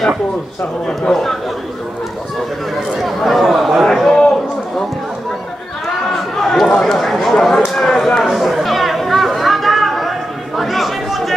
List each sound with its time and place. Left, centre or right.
0.8 s speech: centre
2.9 s chatter: centre
6.0 s chatter: centre
6.8 s a sound: centre